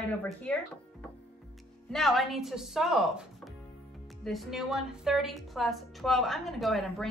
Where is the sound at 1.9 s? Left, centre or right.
Centre.